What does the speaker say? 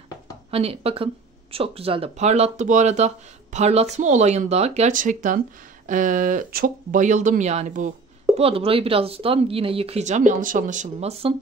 Hani bakın çok güzel de parlattı bu arada. Parlatma olayında gerçekten çok bayıldım yani bu. Bu arada burayı birazdan yine yıkayacağım. Yanlış anlaşılmasın.